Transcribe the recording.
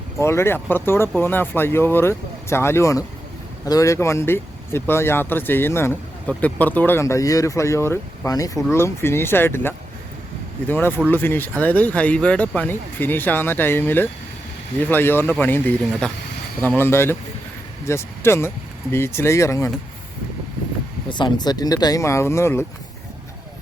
Already അപ്പുറത്തൂടെ പോകുന്ന ആ fly over ചാലുവാണ്. അതുവഴിയൊക്കെ വണ്ടി ഇപ്പോൾ യാത്ര ചെയ്യുന്നതാണ്. തൊട്ടിപ്പുറത്തൂടെ കണ്ട ഈ ഒരു ഫ്ലൈ ഓവർ പണി ഫുള്ളും ഫിനിഷ് ആയിട്ടില്ല. ഇതും കൂടെ ഫുള്ള് ഫിനിഷ്, അതായത് ഹൈവേയുടെ പണി ഫിനിഷ് ആകുന്ന ടൈമിൽ ഈ ഫ്ലൈ ഓവറിന്റെ പണിയും തീരും കേട്ടോ. അപ്പോൾ നമ്മളെന്തായാലും ജസ്റ്റ് ഒന്ന് ബീച്ചിലേക്ക് ഇറങ്ങുകയാണ്. അപ്പോൾ സൺസെറ്റിന്റെ ടൈം ആവുന്നേ ഉള്ളൂ.